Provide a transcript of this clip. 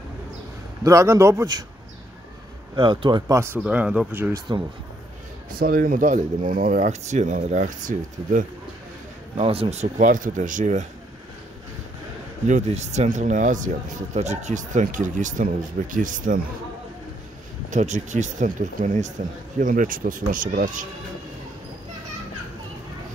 Dragan Dopuć. Evo, to je pas od Dragana Dopuća u Istanbulu. Sada idemo dalje, idemo u nove akcije, nove reakcije itd. Nalazimo se u kvartu gde žive ljudi iz Centralne Azije, odnosno Tadžikistan, Kirgistan, Uzbekistan, Tadžikistan, Turkmenistan. Jednom rečju, to su naše braće.